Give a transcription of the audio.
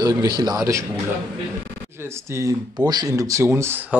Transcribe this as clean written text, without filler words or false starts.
Irgendwelche Ladespulen. Jetzt die Bosch Induktionsherd.